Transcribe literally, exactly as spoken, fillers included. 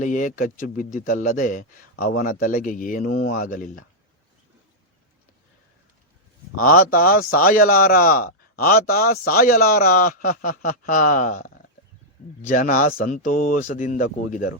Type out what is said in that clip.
ಮೇಲೆಯೇ ಕಚ್ಚು ಬಿದ್ದಿತಲ್ಲದೆ ಅವನ ತಲೆಗೆ ಏನೂ ಆಗಲಿಲ್ಲ. ಆತ ಸಾಯಲಾರ, ಆತ ಸಾಯಲಾರ, ಜನ ಸಂತೋಷದಿಂದ ಕೂಗಿದರು.